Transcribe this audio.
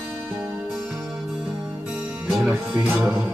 Then I feel.